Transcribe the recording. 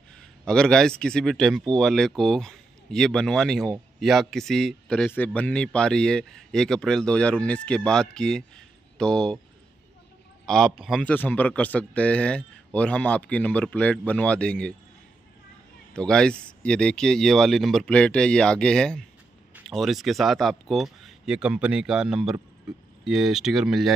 अगर गाइस किसी भी टेम्पू वाले को ये बनवानी हो या किसी तरह से बन नहीं पा रही है 1 अप्रैल 2019 के बाद की, तो आप हमसे संपर्क कर सकते हैं और हम आपकी नंबर प्लेट बनवा देंगे। तो गाइस ये देखिए, ये वाली नंबर प्लेट है, ये आगे है और इसके साथ आपको ये कंपनी का नंबर, ये स्टिकर मिल जाए।